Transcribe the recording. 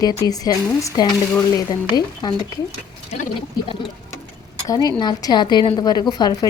తీసాను, స్టాండ్ కూడా లేదండి అందుకే. కానీ నాకు చేతైనంత వరకు పర్ఫెక్ట్.